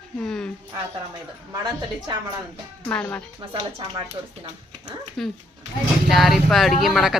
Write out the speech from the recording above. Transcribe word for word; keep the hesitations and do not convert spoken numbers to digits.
ಹ್ಮ್. ಆ ಥರ ಇದು ಮಾಡಂತಡಿ, ಚಾ ಮಾಡೋಣಂತೆ. ಮಾಡ್ ಮಾಡ. ಮಸಾಲ ಚಾ ಮಾಡಿ ತೋರಿಸ್ತೀನಿ ನಾನು. ಹ್ಮ್. ಯಾರಿಪ್ಪ ಅಡ್ಗೆ ಮಾಡಕ.